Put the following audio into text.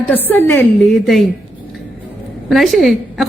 14 သိန်းမနိုင်ရှင်။